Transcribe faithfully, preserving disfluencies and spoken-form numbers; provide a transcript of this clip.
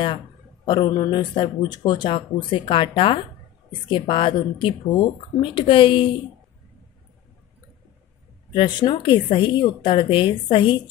और उन्होंने उस तरबूज को चाकू से काटा। इसके बाद उनकी भूख मिट गई। प्रश्नों के सही उत्तर दें, सही।